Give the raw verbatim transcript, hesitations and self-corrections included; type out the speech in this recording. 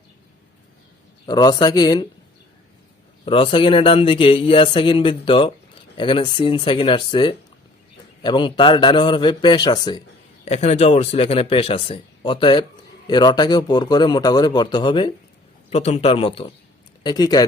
রসাকিন, রসাকিনের ডান দিকে ইয়া সাকিন ব্যতীত এখানে সিন সাকিন আসছে এবং তার ডানে হরফে পেশ আছে। এখানে জবর ছিল, এখানে পেশ আছে। অতএব এই রটাকেও পর করে মোটা করে পড়তে হবে প্রথমটার মতো, একই কায়দা।